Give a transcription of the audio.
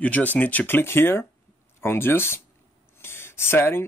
You just need to click here on this setting.